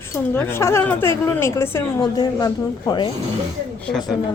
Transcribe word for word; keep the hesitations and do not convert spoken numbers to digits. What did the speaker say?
সুন্দর। সাধারণত এগুলো নেকলেসের মধ্যে মাধ্যমে পরে। খুব সুন্দর।